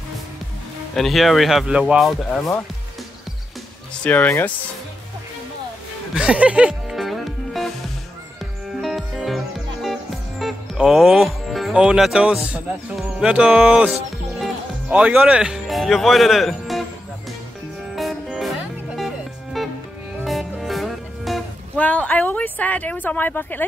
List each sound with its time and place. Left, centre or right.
0.9 s speech: centre
1.7 s speech: centre
4.0 s speech: left
6.1 s speech: centre
6.7 s music: centre
8.8 s music: centre
10.8 s speech: centre
11.7 s speech: centre
17.9 s music: centre
21.7 s a sound: left